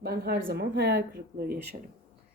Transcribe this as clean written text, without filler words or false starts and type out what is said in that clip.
Ben her zaman hayal kırıklığı yaşarım.